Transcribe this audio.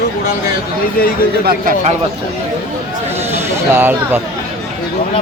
বাচ্চা, ষাঁড় বাচ্চা। ষাঁড় বাচ্চা।